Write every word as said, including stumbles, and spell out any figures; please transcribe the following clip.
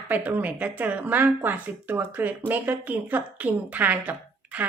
ไปตรงไหนก็เจอมากกว่า สิบ ตัวคือเมฆก็กินก็กินทานกับทาน